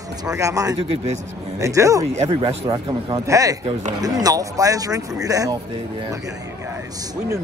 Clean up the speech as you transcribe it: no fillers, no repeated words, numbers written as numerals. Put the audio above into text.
That's where I got mine. They do good business, man. They do. Every wrestler I've come in contact with goes there. Didn't Nolf buy his ring from your dad? Nolf did, yeah. Look at you guys. We knew.